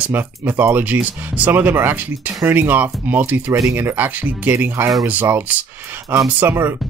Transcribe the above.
methodologies. Some of them are actually turning off multi-threading and they're actually getting higher results. Some are